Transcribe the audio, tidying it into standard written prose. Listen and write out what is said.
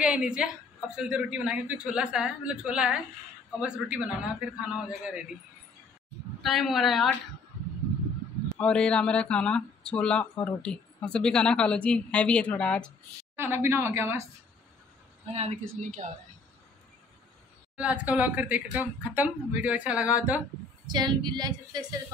गए नीचे, अब चलते रोटी बनाएंगे। कोई छोला सा है, मतलब छोला है और बस रोटी बनाना है, फिर खाना हो जाएगा रेडी। टाइम हो रहा है 8 और ये रहा मेरा खाना, छोला और रोटी। हम सभी खाना खा लो जी, हैवी है थोड़ा आज। खाना पीना हो गया मस्त। और यहाँ देखिए सुनिए क्या हो रहा है। आज का व्लॉग करते खत्म। वीडियो अच्छा लगा तो चैनल की like subscribe.